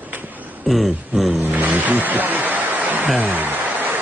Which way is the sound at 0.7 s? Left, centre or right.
Centre.